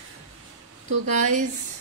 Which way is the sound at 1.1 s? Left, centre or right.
Right.